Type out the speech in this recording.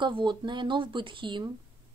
Водное, Новбытхим.